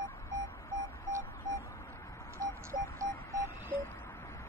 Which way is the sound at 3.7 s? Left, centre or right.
Left.